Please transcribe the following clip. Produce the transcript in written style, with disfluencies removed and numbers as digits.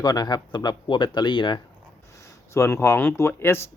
ก่อนนะครับสำหรับขั้วแบตเตอรี่นะ ส่วนของตัว S